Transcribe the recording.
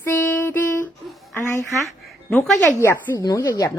C D อะไรคะ หนูก็อย่าเหยียบสิ หนูอย่าเหยียบ